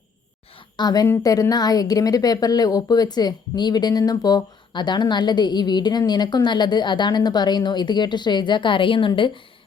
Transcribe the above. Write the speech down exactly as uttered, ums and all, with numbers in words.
അവൻ തരുന്ന ആ എഗ്രിമെൻറ്റ് പേപ്പറിൽ ഒപ്പുവെച്ച് നീ ഇവിടെ നിന്നും പോ, അതാണ് നല്ലത്, ഈ വീടിനും നിനക്കും നല്ലത് അതാണെന്ന് പറയുന്നു. ഇത് കേട്ട് ശ്രീജ കരയുന്നുണ്ട്.